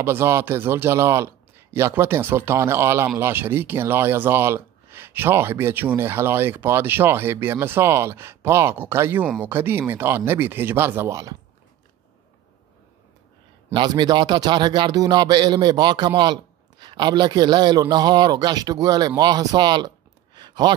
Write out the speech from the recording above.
بہ ذات ذوالجلال، یک وتیں سلطان عالم لا شریکیں لا یزال۔ شاہ بے چون ہلائک پادشاہ بے مثال، پاک و قیوم و قدیم انت آ نبیت ہچبر زوال۔ نظمی داتا چرخ گردونا بہ علم با کمال، ابلک لیل و نہار و گشت و گول ماہ سال۔ خاک۔